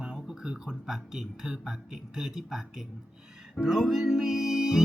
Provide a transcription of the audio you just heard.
Mouth ก็คือคนปากเก่ง เธอปากเก่ง เธอที่ปากเก่ง Blowing me.